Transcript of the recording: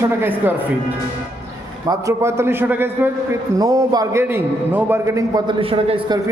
টাকা square feet, মাত্র 4500 টাকা square feet. No bargaining, no bargaining, 4500 টাকা স্কোয়ার ফিট।